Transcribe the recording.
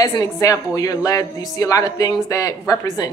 As an example, you're led, you see a lot of things that represent